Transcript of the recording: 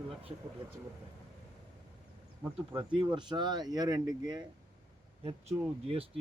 ಲಕ್ಷ ಕೋಟಿ ಹೆಚ್ಚು ಬರ್ತಾ ಇದೆ. ಮತ್ತು ಪ್ರತಿ ವರ್ಷ ಇಯರ್ ಎಂಡಿಗೆ ಹೆಚ್ಚು GST.